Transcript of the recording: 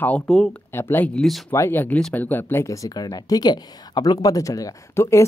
How to apply glitch file या glitch file को apply कैसे करना है, ठीक है, आप लोग को पता चलेगा। तो।